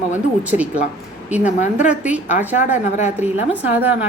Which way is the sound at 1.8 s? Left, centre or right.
Centre.